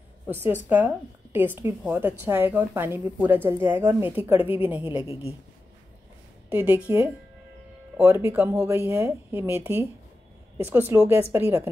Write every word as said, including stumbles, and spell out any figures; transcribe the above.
उससे उसका टेस्ट भी बहुत अच्छा आएगा और पानी भी पूरा जल जाएगा और मेथी कड़वी भी नहीं लगेगी। तो ये देखिए और भी कम हो गई है ये मेथी। इसको स्लो गैस पर ही रखना।